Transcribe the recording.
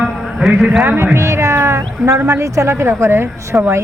গ্রামে মেয়েরা নর্মালি চলাফেরা করে সবাই।